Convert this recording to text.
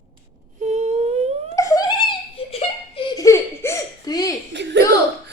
3, 2.